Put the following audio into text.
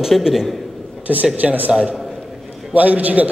Contributing to Sikh genocide. Waheguru Ji Ka.